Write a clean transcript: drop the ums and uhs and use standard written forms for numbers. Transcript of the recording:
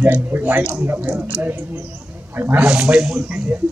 Vậy.